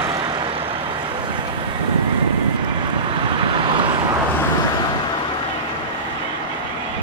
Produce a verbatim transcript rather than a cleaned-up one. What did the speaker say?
(no speech)